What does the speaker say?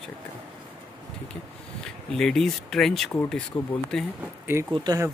Check करें, ठीक है। Ladies trench coat इसको बोलते हैं। एक होता है।